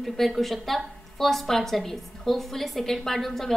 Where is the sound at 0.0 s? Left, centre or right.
Centre.